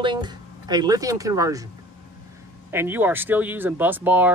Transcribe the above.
A lithium conversion and you are still using bus bar.